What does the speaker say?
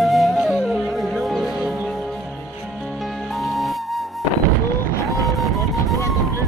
ତ ଆମର ଘଟଗାଁ ପୁରା କମ୍ପ୍ଲିଟ୍।